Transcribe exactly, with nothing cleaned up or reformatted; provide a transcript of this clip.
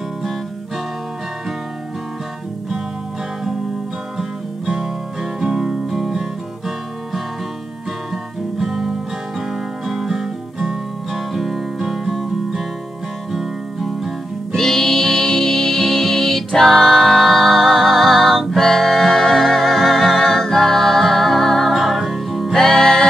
Ni dang pelar.